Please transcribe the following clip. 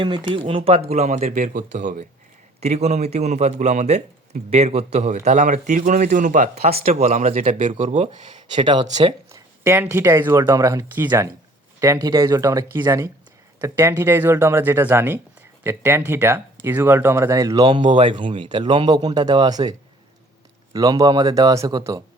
ত্রিকোণমিতি অনুপাতগুলো আমাদের বের করতে হবে। ত্রিকোণমিতি অনুপাতগুলো আমাদের বের করতে হবে। তাহলে আমরা ত্রিকোণমিতি অনুপাত first of all আমরা যেটা বের করব সেটা হচ্ছে tan theta is equal to আমরা এখন কি জানি? Tan theta is equal to আমরা কি জানি? তো tan theta is equal to আমরা যেটা জানি যে tan theta is equal to আমরা জানি লম্ব বাই ভূমি। তাহলে লম্ব কোনটা দেওয়া আছে? লম্ব আমাদের দেওয়া আছে কত?